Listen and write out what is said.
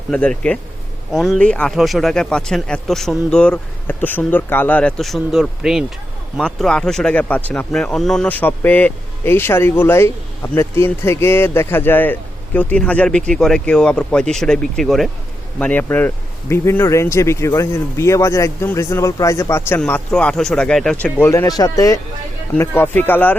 আপনাদেরকে অনলি 1800 টাকায় পাচ্ছেন এত সুন্দর, এত সুন্দর কালার, এত সুন্দর প্রিন্ট, মাত্র 1800 টাকায় পাচ্ছেন। আপনি অন্য অন্য শপে এই শাড়িগুলাই আপনি 3 থেকে দেখা যায় কেউ 3000 বিক্রি করে, কেউ আবার 3500 টাকায় বিক্রি করে, মানে আপনার বিভিন্ন রেঞ্জে বিক্রি করে। কিন্তু বিয়ে বাজার একদম রিজনেবল প্রাইসে পাচ্ছেন মাত্র 1800 টাকা। এটা হচ্ছে গোল্ডেনের সাথে আপনার কফি কালার।